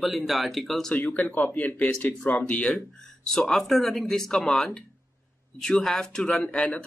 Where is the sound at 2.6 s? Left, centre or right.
Centre.